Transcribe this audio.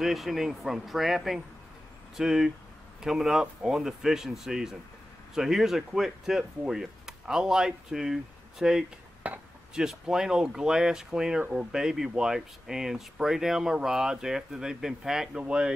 Transitioning from trapping to coming up on the fishing season. So here's a quick tip for you. I like to take just plain old glass cleaner or baby wipes and spray down my rods after they've been packed away.